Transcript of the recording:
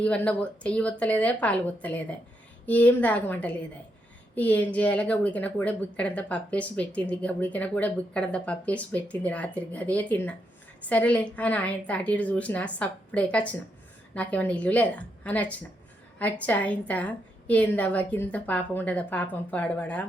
ఇవన్నీ చెయ్యి వత్తలేదే, పాలు వత్తలేదే, ఏం దాగమంటలేదే. ఏం చేయాలి? ఉడికిన కూడా బుక్కడంత పప్పేసి పెట్టింది, ఉడికిన కూడా బుక్కడంత పప్పేసి పెట్టింది రాత్రికి, అదే తిన్నా. సరేలే అని ఆయన అటు ఇటు చూసిన సప్పుడేక వచ్చిన. నాకేమన్నా ఇల్లు లేదా అని వచ్చిన. వచ్చా ఇంత ఏందవ్వ గింత పాపం ఉంటుందా, పాపం పాడవాడా.